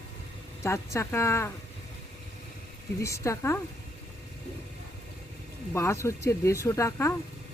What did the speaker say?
চার চাকা 30 টাকা, বাস হচ্ছে 150 টাকা।